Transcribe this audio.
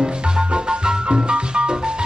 (no speech)